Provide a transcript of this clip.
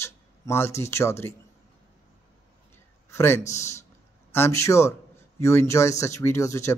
Malti Chaudhary. Friends, I am sure you enjoy such videos which I